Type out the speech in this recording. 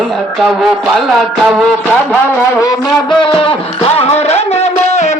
పలకవు పలకవు కథలవు మెదలవు కారణమే.